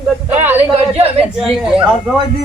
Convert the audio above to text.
હા, હાલીને કરજો, અમે જઈએ ઘેર. હા, જવા દે.